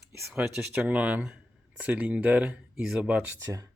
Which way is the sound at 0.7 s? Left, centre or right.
Right.